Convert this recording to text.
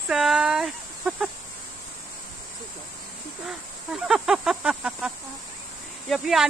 Sir. ये अपनी।